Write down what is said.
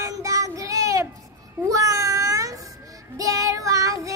And the grapes. Once there was